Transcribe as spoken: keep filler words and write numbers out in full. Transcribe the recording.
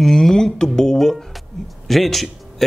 Muito boa. Gente,